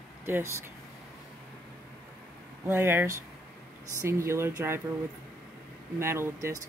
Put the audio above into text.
Disc. Layers. Singular driver with metal disc.